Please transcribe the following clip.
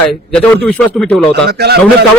ज्याच्यावरती विश्वास तुम्ही ठेवला होता, नवनीत.